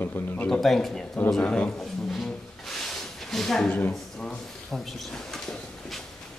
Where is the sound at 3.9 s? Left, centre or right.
Centre.